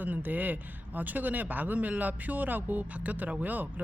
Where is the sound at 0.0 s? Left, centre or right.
Right.